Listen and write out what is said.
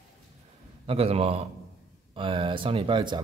那个什么，上礼拜讲。